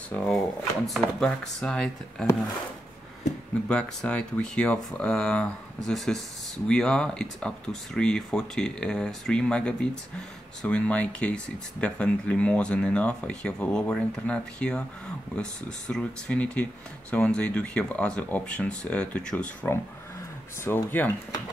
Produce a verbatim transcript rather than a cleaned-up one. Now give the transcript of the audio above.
So on the back side, uh, the back side we have uh, this is V R, it's up to three forty-three megabits. So in my case it's definitely more than enough. I have a lower internet here with through Xfinity, so and they do have other options uh, to choose from. So yeah.